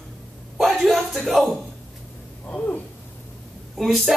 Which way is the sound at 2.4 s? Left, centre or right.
Left.